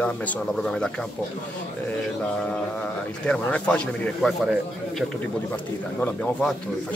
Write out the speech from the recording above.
Ha messo nella propria metà campo il Teramo. Non è facile venire qua e fare un certo tipo di partita, noi l'abbiamo fatto.